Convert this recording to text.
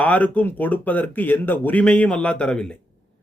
யாருக்கும் கொடுப்பதற்கு எந்த உரிமையும் அல்லாஹ் தரவில்லை.